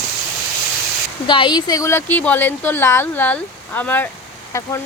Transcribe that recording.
Guys, এগুলো কি বলেন তো? লাল লাল। আমার এখন।